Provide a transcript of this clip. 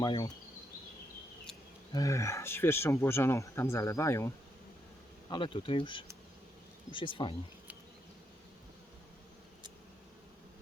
Mają świeższą włożoną, tam zalewają, ale tutaj już jest fajnie.